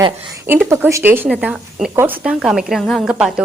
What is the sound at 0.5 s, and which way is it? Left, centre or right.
Speech, right.